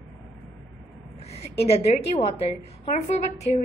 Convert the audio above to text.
In the dirty water, harmful bacteria